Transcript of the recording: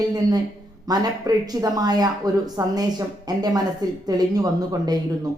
നിന്ന് മനഃപ്രേക്ഷിതമായ ഒരു സന്ദേശം എന്റെ മനസ്സിൽ തെളിഞ്ഞു വന്നുകൊണ്ടേയിരുന്നു.